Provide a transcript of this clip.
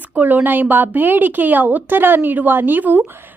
ಕೊಳ್ಳೋಣ ಎಂಬ ಬೇಡಿಕೆಯ ಉತ್ತರ ನೀಡುವ ನೀವು.